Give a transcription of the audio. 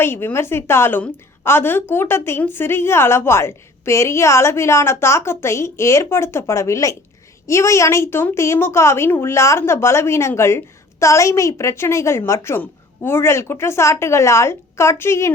விமர்சித்தாலும் அது கூட்டத்தின் சிறிய அளவால் பெரிய அளவிலான தாக்கத்தை ஏற்படுத்தப்படவில்லை. இவை அனைத்தும் திமுகவின் உள்ளார்ந்த பலவீனங்கள், தலைமை பிரச்சினைகள் மற்றும் ஊழல் குற்றச்சாட்டுகளால் கட்சியின்